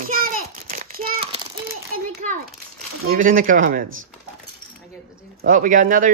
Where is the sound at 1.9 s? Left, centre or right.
Right.